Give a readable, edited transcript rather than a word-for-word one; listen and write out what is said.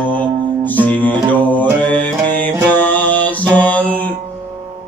سي دو ري مي فا صول.